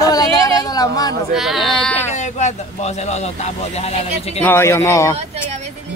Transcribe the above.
Le está agarrando la mano. Vos celoso estás, vos déjale a la bicha que No, yo no.